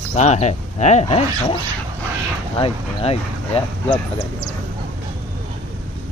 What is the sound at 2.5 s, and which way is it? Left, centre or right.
Speech, left.